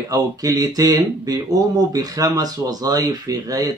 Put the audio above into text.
أو الكليتين بيقوموا بخمس وظائف في غاية.